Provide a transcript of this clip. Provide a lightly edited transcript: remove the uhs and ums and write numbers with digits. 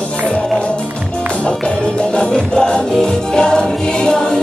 El terme de nit que.